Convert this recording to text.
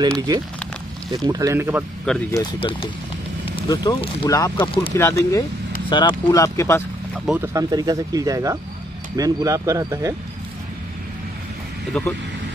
ले लीजिए, एक मुट्ठा लेने के बाद कर दीजिए ऐसे करके। दोस्तों गुलाब का फूल खिला देंगे, सारा फूल आपके पास बहुत आसान तरीका से खिल जाएगा। मेन गुलाब का रहता है। तो देखो।